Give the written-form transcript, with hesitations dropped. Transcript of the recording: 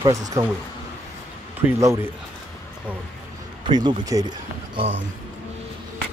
Compressors come with preloaded or pre-lubricated.